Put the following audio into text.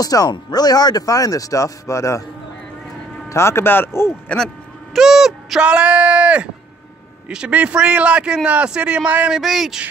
Stone. Really hard to find this stuff, but talk about, ooh, and then, trolley! You should be free like in the city of Miami Beach.